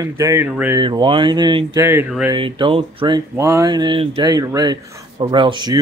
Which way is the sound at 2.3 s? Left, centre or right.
Right.